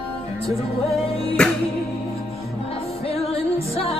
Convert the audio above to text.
To the way I feel inside.